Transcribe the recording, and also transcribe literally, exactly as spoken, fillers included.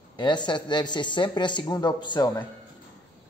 Essa deve ser sempre a segunda opção, né?